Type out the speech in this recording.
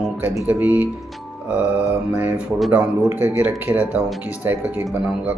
कभी कभी मैं फ़ोटो डाउनलोड करके रखे रहता हूँ कि इस टाइप का केक बनाऊँगा।